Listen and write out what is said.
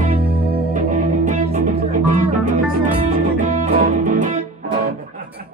Isn't there a part of the song just go?